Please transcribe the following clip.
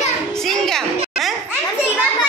சிங்கம்.